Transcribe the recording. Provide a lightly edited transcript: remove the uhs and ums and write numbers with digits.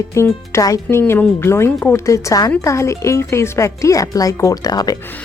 Tightening এবং glowing করতে চান তাহলে এই ফেস প্যাকটি অ্যাপ্লাই করতে হবে।